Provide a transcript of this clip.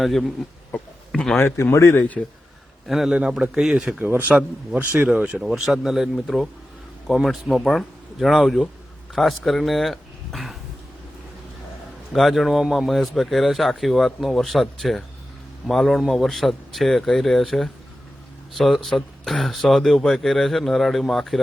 જે માહિતી મળી રહી છે એને લઈને આપણે કહીએ છીએ કે વરસાદ વરસી રહ્યો છે. વરસાદને લઈને મિત્રો કોમેન્ટ્સમાં પણ જણાવજો. ખાસ કરીને ગાજણવામાં મહેશભાઈ કહી રહ્યા છે આખી વાતનો વરસાદ છે, માલોણમાં વરસાદ છે કહી રહ્યા છે, સહદેવભાઈ કહી રહ્યા છે નરાડીમાં આખી.